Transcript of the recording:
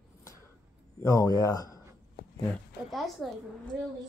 Oh, yeah. Yeah. But that's like really